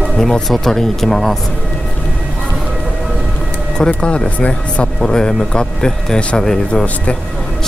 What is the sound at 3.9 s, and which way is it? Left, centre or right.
Speech, left.